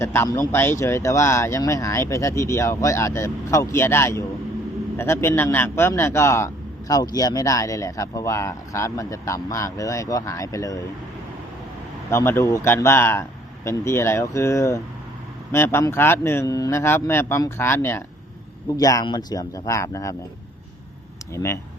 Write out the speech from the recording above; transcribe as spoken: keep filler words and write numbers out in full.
จะต่ำลงไปเฉยแต่ว่ายังไม่หายไปซะทีเดียวก็อาจจะเข้าเกียร์ได้อยู่ แต่ถ้าเป็นหนักๆปุ๊บเนี่ยก็เข้าเกียร์ไม่ได้เลยแหละครับ เพราะว่าคลัตช์มันจะต่ำมากเลยก็หายไปเลย เรามาดูกันว่าเป็นที่อะไรก็คือ แม่ปั๊มคลัตช์หนึ่งนะครับ แม่ปั๊มคลัตช์เนี่ย ลูกยางมันเสื่อมสภาพนะครับเนี่ย เห็นไหม